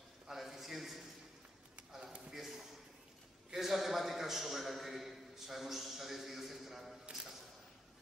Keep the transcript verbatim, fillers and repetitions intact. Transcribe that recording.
A la eficiencia, a la limpieza, que es la temática sobre la que sabemos se ha decidido centrar esta jornada.